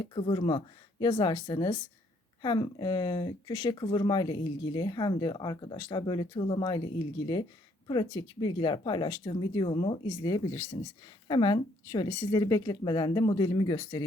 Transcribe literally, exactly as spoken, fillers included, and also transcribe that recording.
Kıvırma yazarsanız hem e, köşe kıvırma ile ilgili hem de arkadaşlar böyle tığlama ile ilgili pratik bilgiler paylaştığım videomu izleyebilirsiniz. Hemen şöyle sizleri bekletmeden de modelimi göstereyim.